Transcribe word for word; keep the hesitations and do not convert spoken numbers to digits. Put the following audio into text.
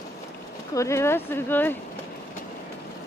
これはすごい。